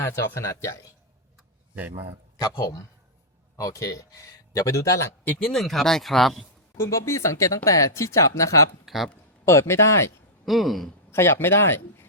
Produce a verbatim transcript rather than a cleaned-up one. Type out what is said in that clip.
น้าจอขนาดใหญ่ ใหญ่มาก ครับผม โอเค เดี๋ยวไปดูด้านหลังอีกนิดนึงครับ ได้ครับ คุณบ๊อบบี้สังเกตตั้งแต่ที่จับนะครับ ครับ เปิดไม่ได้ อืม ขยับไม่ได้